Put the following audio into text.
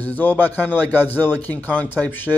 It's all about kind of like Godzilla, King Kong type shit.